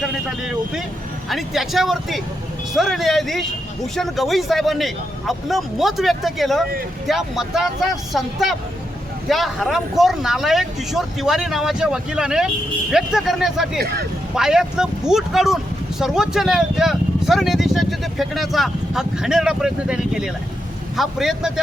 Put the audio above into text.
करण्यात आलेली होती आणि त्याच्यावरती सरन्यायाधीश भूषण गवई साहेबांनी आपलं मत व्यक्त केलं. त्या मताचा संताप त्या हरामखोर नालायक किशोर तिवारी नावाच्या वकिलाने व्यक्त करण्यासाठी पायातलं बूट काढून सर्वोच्च न्याय त्या सरन्यायाधीशांचे ते फेकण्याचा हा घाणेरडा प्रयत्न त्यांनी केलेला आहे. हा प्रयत्न त्या